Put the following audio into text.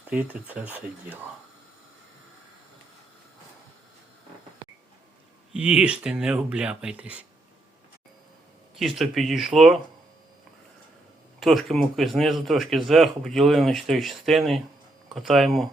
Це все діло. Їжте, не обляпайтесь. Тісто підійшло. Трошки муки знизу, трошки зверху, поділили на 4 частини. Катаємо.